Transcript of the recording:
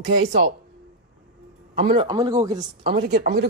Okay, so I'm gonna go get this. I'm gonna